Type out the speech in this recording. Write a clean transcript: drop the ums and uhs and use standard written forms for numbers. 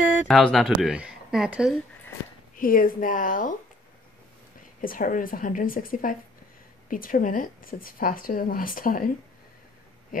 How's Natto doing? Natto, he is now, his heart rate is 165 beats per minute, so it's faster than last time.